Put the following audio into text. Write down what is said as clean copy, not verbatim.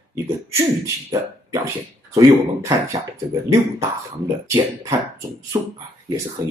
一个具体的表现。所以我们看一下这个六大行的减碳总数啊，也是很。